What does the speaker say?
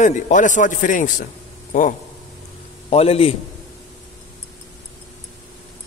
Olha só a diferença. Ó, olha ali.